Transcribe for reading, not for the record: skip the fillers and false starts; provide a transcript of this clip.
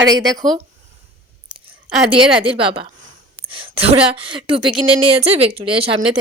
আর এই দেখো আদি আর আদির বাবা, তোরা টুপি কিনে নিয়েছে ভিক্টোরিয়ার সামনে।